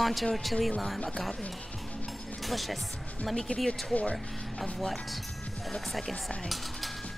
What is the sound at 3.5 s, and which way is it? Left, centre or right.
Speech, left.